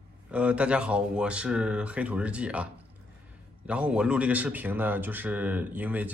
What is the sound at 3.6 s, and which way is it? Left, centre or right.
Speech, centre.